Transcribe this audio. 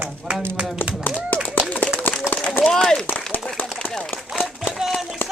Maraming maraming salamat. Mabuhay! Congressman Pacquiao.